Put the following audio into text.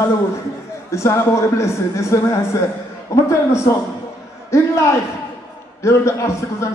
Salute. It's all about the blessing. You see me I say, I'm going to tell you something. In life, there will be obstacles and